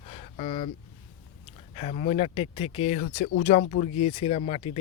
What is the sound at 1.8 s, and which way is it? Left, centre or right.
Speech, centre.